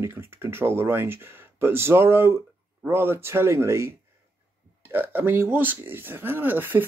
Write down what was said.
Control the range. But Zorro, rather tellingly, I mean, he was around about the